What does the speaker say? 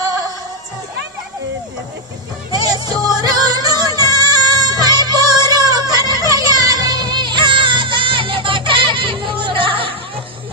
हे सुरु।